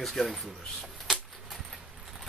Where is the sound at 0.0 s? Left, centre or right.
Centre.